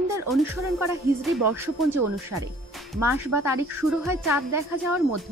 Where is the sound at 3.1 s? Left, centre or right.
Centre.